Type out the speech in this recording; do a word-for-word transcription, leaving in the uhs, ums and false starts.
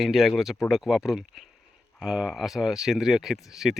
India ॲग्रोचं product वापरून अ, असा सेंद्रिय खेत शेती.